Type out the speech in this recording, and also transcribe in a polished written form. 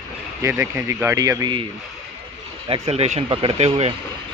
ये देखें जी गाड़ी अभी एक्सेलरेशन पकड़ते हुए।